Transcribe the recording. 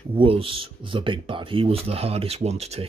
was the big bad. He was the hardest one to take.